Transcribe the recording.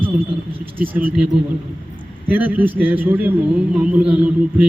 వస్తుంటారు, 60-70 అబోవ్ వాళ్ళు. తీరా చూస్తే సోడియం మామూలుగా 130.